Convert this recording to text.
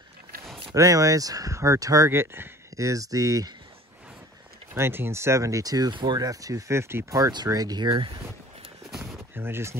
But anyways, our target is the 1972 Ford F-250 parts rig here. And we just